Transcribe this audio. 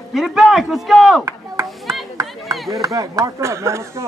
Get it back. Let's go. Get it back. Mark up, man. Let's go.